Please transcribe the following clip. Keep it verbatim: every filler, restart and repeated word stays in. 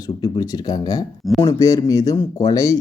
சுட்டு பிடிச்சிருக்காங்க. மூணு பேர் மீதும் கொலை.